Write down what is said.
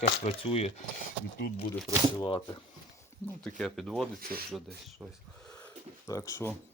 Працює і тут буде працювати. Ну, таке підводиться вже десь щось. Так що.